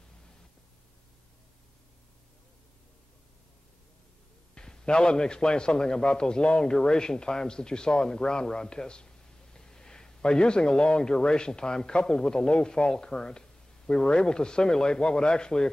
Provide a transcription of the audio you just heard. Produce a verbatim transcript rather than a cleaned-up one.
Now let me explain something about those long duration times that you saw in the ground rod test. By using a long duration time coupled with a low fault current, we were able to simulate what would actually